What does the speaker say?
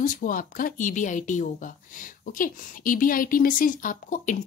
वो आपका EBIT होगा। ओके, EBIT में से आपको।